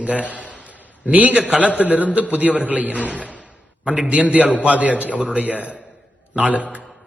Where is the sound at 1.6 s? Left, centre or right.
Right.